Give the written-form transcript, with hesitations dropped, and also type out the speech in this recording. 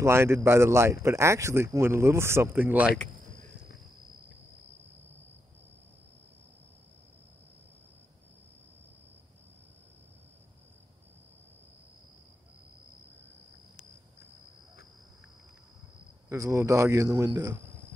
Blinded by the Light, but actually went a little something like. There's a little doggy in the window.